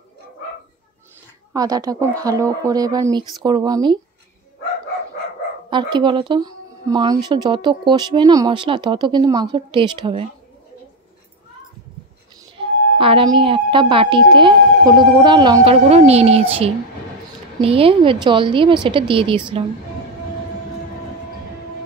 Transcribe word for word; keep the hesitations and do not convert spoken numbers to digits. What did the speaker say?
আদাটা খুব ভালো করে এবার মিক্স করব আমি। আর কি বলতো, মাংস যত কষবে না মশলা, তত কিন্তু মাংসর টেস্ট হবে। আর আমি একটা বাটিতে হলুদ গুঁড়ো আর লঙ্কার গুঁড়ো নিয়ে নিয়েছি, নিয়ে এবার জল দিয়ে এবার সেটা দিয়ে দিয়েছিলাম।